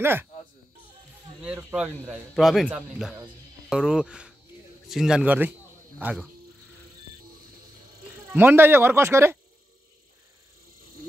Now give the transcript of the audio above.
होइन? मेरो प्रवीण राई। प्रवीण, ल। अरू चिनजान गर्दै आएको। मन्डा यो घर कसको रे?